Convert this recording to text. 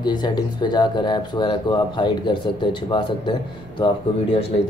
की सेटिंग्स पे जाकर ऐप्स वगैरह को आप हाइड कर सकते हैं, छिपा सकते हैं। तो आपको वीडियो अच्छी लगी।